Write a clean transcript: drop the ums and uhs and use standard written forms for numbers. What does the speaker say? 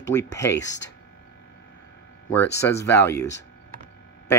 Paste where it says values.